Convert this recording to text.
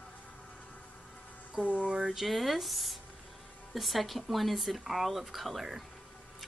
Gorgeous. The second one is an olive color.